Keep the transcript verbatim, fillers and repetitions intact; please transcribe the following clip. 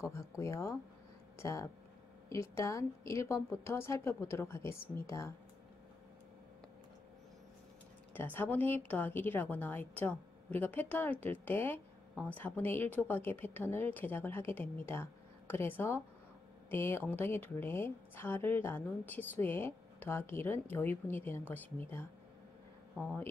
것 같고요. 자, 일단 일 번부터 살펴보도록 하겠습니다. 자, 사분의 일 더하기 일이라고 나와 있죠. 우리가 패턴을 뜰 때, 어, 사분의 일 조각의 패턴을 제작을 하게 됩니다. 그래서 내 엉덩이 둘레 사를 나눈 치수에 더하기 일은 여유분이 되는 것입니다. 어,